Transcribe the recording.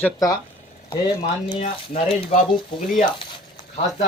शकता, हे माननीय नरेश बाबू पुगलिया खासदार.